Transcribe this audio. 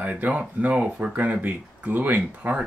I don't know if we're going to be gluing parts.